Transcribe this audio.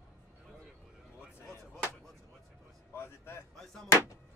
Boce, boce, boce, boce. Pazite. Aj samo.